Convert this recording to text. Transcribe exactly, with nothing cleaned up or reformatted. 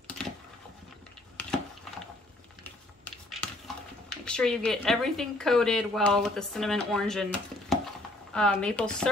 Make sure you get everything coated well with the cinnamon, orange, and uh, maple syrup.